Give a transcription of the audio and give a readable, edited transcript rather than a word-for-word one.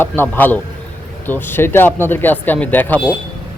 না ভালো, তো সেটা আপনাদেরকে আজকে আমি দেখাবো।